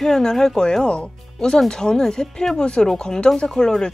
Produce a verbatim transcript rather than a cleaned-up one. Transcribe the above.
표현을 할 거예요. 우선 저는 세필붓으로 검정색 컬러를